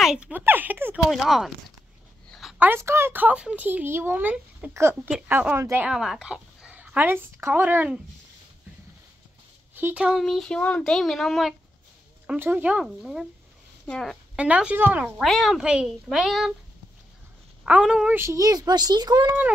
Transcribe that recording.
Guys, what the heck is going on? I just got a call from TV Woman to go get out on date. I'm like, hey. I just called her and she telling me she want to date me, and I'm like, I'm too young, man. Yeah. And now she's on a rampage, man. I don't know where she is, but she's going on a